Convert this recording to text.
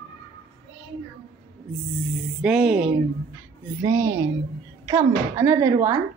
Zain. Zain. Come, another one.